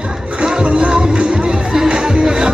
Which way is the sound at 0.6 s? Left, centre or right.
Right.